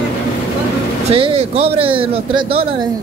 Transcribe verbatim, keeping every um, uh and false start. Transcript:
Sí, cobre los tres dólares.